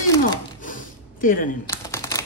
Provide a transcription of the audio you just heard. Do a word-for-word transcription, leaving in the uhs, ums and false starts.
Imo. Tiranin.